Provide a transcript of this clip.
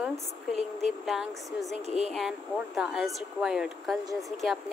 Filling the blanks using a, an और the as required. कल जैसे कि आपने